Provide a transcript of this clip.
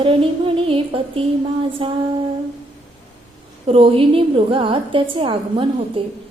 धरणी म्हणी पती माझा. रोहिणी मृगात त्याचे आगमन होते.